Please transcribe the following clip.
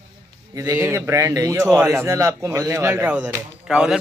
ये देखें, ये ब्रांड है, ये ओरिजिनल आपको मिलने वाला है। ट्राउजर है, ट्राउजर।